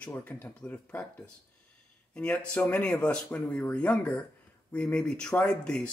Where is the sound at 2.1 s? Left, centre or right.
Centre.